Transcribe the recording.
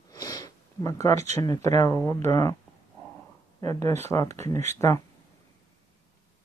Макар че не трябвало да яде сладки неща.